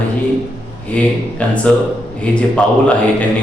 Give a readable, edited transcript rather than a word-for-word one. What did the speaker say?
हे त्यांचं हे जे पाऊल आहे त्यांनी.